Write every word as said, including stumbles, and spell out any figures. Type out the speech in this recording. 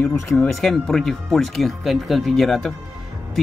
Русскими войсками против польских конфедератов.